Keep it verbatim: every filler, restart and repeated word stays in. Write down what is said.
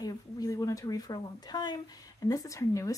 I have really wanted to read for a long time, and this is her newest.